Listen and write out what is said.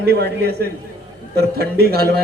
थंडी वाढली असेल तर थंडी घालवायला.